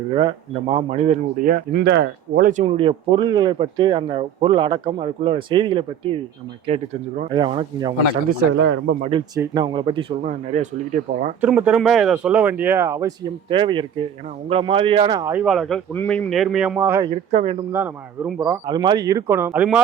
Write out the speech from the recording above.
இந்த மா மனிதனுடைய இந்த ஓலைச்சுவடியுடைய பொருள்களை பற்றி, அந்த பொருள் அடக்கம், அதுக்குள்ள செய்திகளை பற்றி நம்ம கேட்டு தெரிஞ்சுக்கிறோம். ஐயா வணக்கம். அவங்க சந்திச்சதுல ரொம்ப மகிழ்ச்சி. நான் உங்களை பற்றி சொல்லணும், நிறைய சொல்லிக்கிட்டே போகலாம். திரும்ப திரும்ப இதை சொல்ல வேண்டிய அவசியம் தேவை இருக்கு. ஏன்னா உங்களை மாதிரியான ஆய்வாளர்கள் உண்மையும் நேர்மையுமாக இருக்க வேண்டும் தான் நம்ம விரும்புகிறோம். அது மாதிரி இருக்கணும். அது மாதிரி.